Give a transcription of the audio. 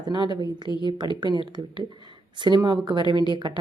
14 வயதிலேயே படிப்பை நிறுத்திவிட்டு சினிமாவுக்கு வர வேண்டிய.